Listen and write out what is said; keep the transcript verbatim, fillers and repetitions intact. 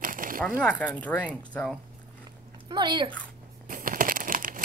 I'm not gonna drink, so. I'm not either.